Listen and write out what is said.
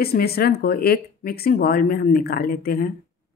इस मिश्रण को एक मिक्सिंग बाउल में हम निकाल लेते हैं।